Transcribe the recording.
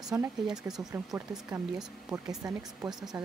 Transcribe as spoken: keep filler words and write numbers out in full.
Son aquellas que sufren fuertes cambios porque están expuestas a.